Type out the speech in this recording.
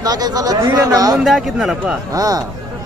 ಈಗ ನಮ್ಮ ಮುಂದೆ ಹಾಕಿದ್ನಲ್ಲಪ್ಪ. ಹಾ.